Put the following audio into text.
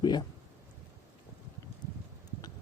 Bûye.